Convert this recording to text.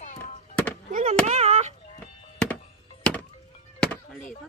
Nhớ là mẹ à?